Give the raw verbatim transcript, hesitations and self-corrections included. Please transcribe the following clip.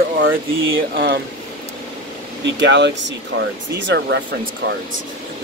Are the um, the Galaxy cards. These are reference cards.